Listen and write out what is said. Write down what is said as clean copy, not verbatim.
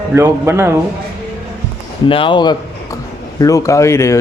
Blog બનાવું ને આવો કાંઈક લુક આવી રહ્યો.